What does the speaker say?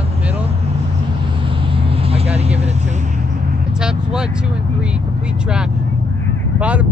In the middle, I gotta give it a 2. Attempts 1, 2, and 3, complete track. Bottom.